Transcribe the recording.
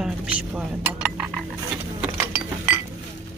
Güzelmiş bu arada.